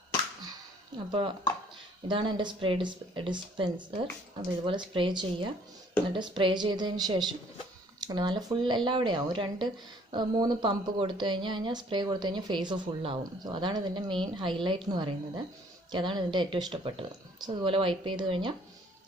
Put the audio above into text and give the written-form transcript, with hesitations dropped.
അപ്പോൾ ഇതാണ് എന്റെ സ്പ്രേ ഡിസ്പെൻസർ. അപ്പോൾ ഇതുപോലെ സ്പ്രേ ചെയ്യുക. എന്നിട്ട് സ്പ്രേ ചെയ്തതിന് ശേഷം നല്ല ഫുൾ എല്ലാവിടെയാവും. 2-3 പമ്പ് കൊടുത്തു കഴിഞ്ഞാൽ സ്പ്രേ കൊടുത്തു കഴിഞ്ഞാൽ ഫേസ് ഫുള്ളാവും. സോ അതാണ് ഇതിന്റെ മെയിൻ ഹൈലൈറ്റ് എന്ന് പറയുന്നത്. അതാണ് ഇതിന്റെ ഏറ്റവും ഇഷ്ടപ്പെട്ടത്. സോ ഇതുപോലെ വൈപ്പ് ചെയ്ത് കഴിഞ്ഞാൽ.